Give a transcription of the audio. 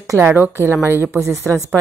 Claro que el amarillo pues es transparente.